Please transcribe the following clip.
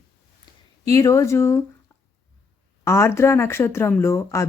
ఈరోజు ఆర్ద్ర నక్షత్రంలో.